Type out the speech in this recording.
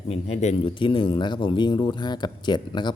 มินให้เด่นอยู่ที่1นะครับผมวิ่งรูด 5 กับ 7 นะครับ